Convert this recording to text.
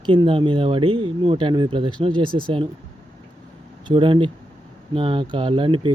కింద మీద పడి 108 ప్రదక్షిణలు చేసేసాను. చూడండి, నా కాళ్ళన్ని.